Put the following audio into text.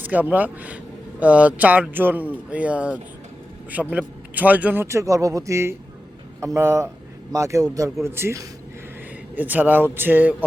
আজকে আমরা চারজন, সব মিলে ছয়জন হচ্ছে গর্ভবতী আমরা মাকে উদ্ধার করেছি। এছাড়া হচ্ছে।